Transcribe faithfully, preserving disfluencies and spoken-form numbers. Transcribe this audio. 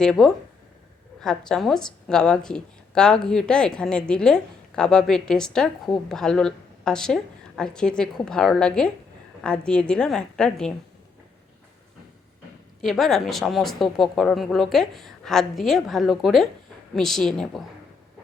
দেব half চামচ গাওয়া ঘি। গাওয়া ঘিটা এখানে দিলে কাবাবের টেস্টটা খুব ভালো আসে আর খেতে খুব ভালো লাগে। আর দিয়ে দিলাম একটা ডিম। এবার আমি সমস্ত উপকরণগুলোকে হাত দিয়ে ভালো করে মিশিয়ে নেব।